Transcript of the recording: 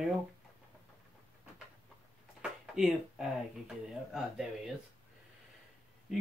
If I can get it out. There he is. You